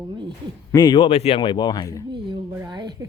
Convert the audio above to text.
มี มีอยู่เอาไปเสี่ยงไว้บ่เอาให้ มีอยู่บ่ได้